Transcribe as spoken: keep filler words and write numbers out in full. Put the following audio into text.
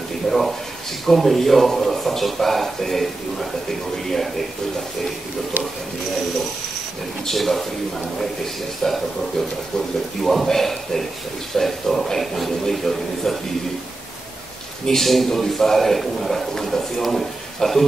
Però siccome io eh, faccio parte di una categoria che è quella che il dottor Carniello eh, diceva prima, non è che sia stata proprio tra quelle più aperte rispetto ai cambiamenti organizzativi, mi sento di fare una raccomandazione a tutti.